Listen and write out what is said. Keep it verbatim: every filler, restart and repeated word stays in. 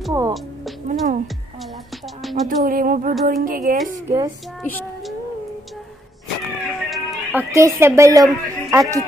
Oh, mana? Oh, tu lima puluh dua ringgit guys, guys. Ish. Okey, sebelum uh, kita